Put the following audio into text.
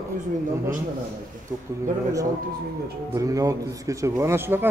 900 mingdan boshlanadi, aka. 9 1 million 600 minggacha. 1 million 600gacha bu. Ana shular.